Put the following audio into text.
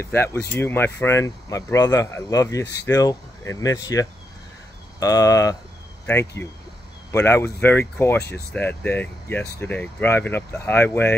If that was you, my friend, my brother, I love you still and miss you. Thank you. But I was very cautious that day, yesterday, driving up the highway.